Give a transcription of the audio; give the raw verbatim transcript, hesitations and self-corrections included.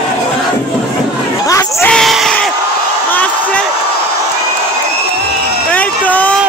আসছে আসছে, এই তো।